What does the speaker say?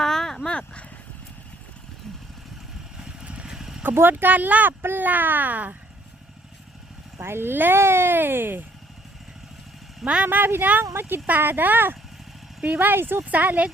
มาก ขบวนการล่าปลา ไปเลย มามาพี่น้อง มากินปลาเด้อ ปีใบซุปสาเล็ก